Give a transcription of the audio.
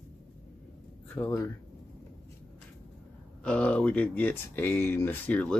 Color. We did get a Nassir.